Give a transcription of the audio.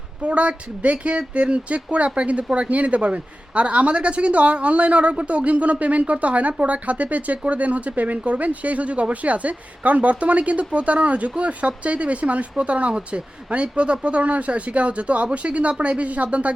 Product দেখে দেন check করে আপনারা কিন্তু প্রোডাক্ট নিয়ে নিতে পারবেন। আর আমাদের কাছে কিন্তু অনলাইন অর্ডার করতে অগ্রিম কোনো পেমেন্ট করতে হয় না, প্রোডাক্ট হাতে পেয়ে চেক করে দেন হচ্ছে পেমেন্ট করবেন, সেই সুযোগ অবশ্যই আছে। কারণ বর্তমানে কিন্তু প্রতারণার যুগ, সবচাইতে বেশি মানুষ প্রতারণা হচ্ছে, মানে প্রতারণার শিকার হচ্ছে। তো অবশ্যই কিন্তু আপনারা এই বেশি সাবধান থাকবেন।